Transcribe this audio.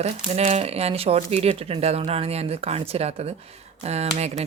ഇതിന് ഞാൻ short video ഇട്ടിട്ടുണ്ട്, അതുകൊണ്ടാണ് ഞാനിത് കാണിച്ചു തരാത്തത്. മാഗ്നറ്റ്.